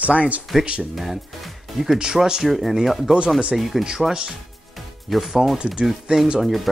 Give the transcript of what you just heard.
Science fiction, man. You could trust your, and he goes on to say, you can trust your phone to do things on your